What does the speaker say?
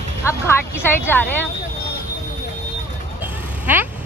अब घाट की साइड जा रहे हैं। हैं?